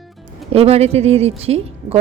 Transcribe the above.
এবার এতে দিয়ে দিচ্ছি।